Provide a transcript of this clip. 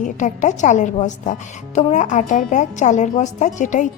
এটা একটা চালের বস্তা। তোমরা আটার ব্যাগ, চালের বস্তা যেটা।